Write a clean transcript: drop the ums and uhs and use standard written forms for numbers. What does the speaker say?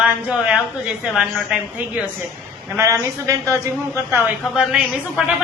Van જો હવે આવતું જશે, વાનનો ટાઈમ થઈ ગયો છે. ને મારા મીસુબેન તો હજી શું કરતા હોય ખબર નહીં. મીસુ, ફટાફટ.